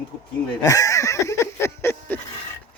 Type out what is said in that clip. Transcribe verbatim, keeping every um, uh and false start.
ทุบทิ้งเลยนะ